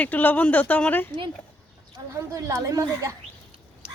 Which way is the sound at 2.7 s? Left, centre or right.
Right.